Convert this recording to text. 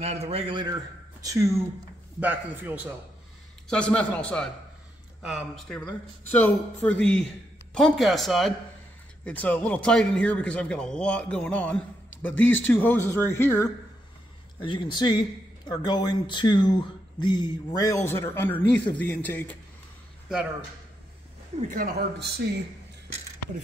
Out of the regulator to back to the fuel cell. So that's the methanol side. Stay over there. So for the pump gas side, it's a little tight in here because I've got a lot going on, but these two hoses right here, as you can see, are going to the rails that are underneath of the intake that are kind of hard to see. But if